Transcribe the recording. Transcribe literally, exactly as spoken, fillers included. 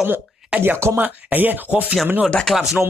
Ɔmo ɛde akɔma ɛyɛ Hoffenheim ne other clubs na.